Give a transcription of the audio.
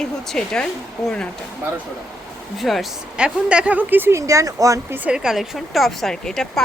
হচ্ছে এটার ওড়নাটা। 1200 টাকা। ভিউয়ার্স, এখন দেখাবো কিছু ইন্ডিয়ান ওয়ান পিসের কালেকশন, টপস আর কি। এটা।